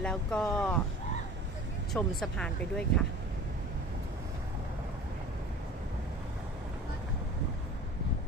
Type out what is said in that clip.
แล้วก็ ชมสะพานไปด้วยค่ะ